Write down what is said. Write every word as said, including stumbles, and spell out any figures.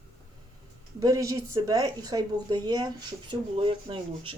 Бережіть себе, і хай Бог дає, щоб все було якнайлучше.